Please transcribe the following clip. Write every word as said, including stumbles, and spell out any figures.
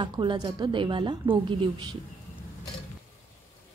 दाखवला जातो देवाला भोगी दिवशी.